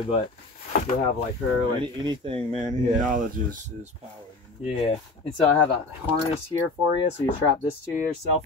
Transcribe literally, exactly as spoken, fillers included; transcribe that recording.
But you'll have like her, like Any, anything, man. Any Yeah. knowledge is, is power. You know? Yeah. And so I have a harness here for you. So you strap this to yourself.